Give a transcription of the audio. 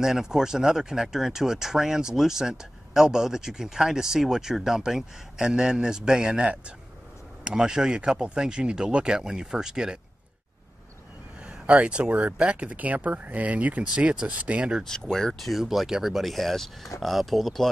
And then of course another connector into a translucent elbow that you can kind of see what you're dumping, and then this bayonet. I'm going to show you a couple things you need to look at when you first get it. All right, so we're back at the camper, and you can see it's a standard square tube like everybody has. Pull the plug.